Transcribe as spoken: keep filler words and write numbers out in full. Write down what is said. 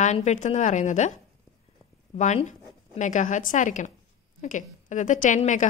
Band width എന്ന് പറയുന്നത് one mega hertz ആയിരിക്കണം. ഓക്കെ, അതായത് ടെൻ മെഗാ.